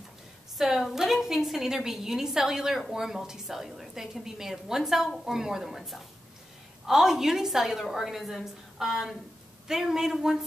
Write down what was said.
So living things can either be unicellular or multicellular. They can be made of one cell or more than one cell. All unicellular organisms, they're made of one